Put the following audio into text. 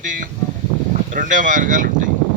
రెండే మార్గాలు ఉంటాయి.